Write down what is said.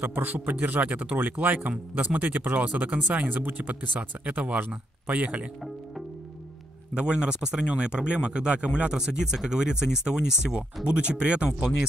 Прошу поддержать этот ролик лайком. Досмотрите, пожалуйста, до конца и не забудьте подписаться. Это важно. Поехали! Довольно распространенная проблема, когда аккумулятор садится, как говорится, ни с того ни с сего, будучи при этом вполне